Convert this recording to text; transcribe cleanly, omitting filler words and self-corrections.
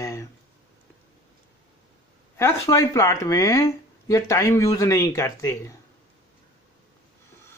X Y plot में ये time use नहीं करते।